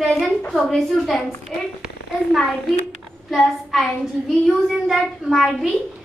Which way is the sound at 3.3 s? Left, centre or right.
Centre.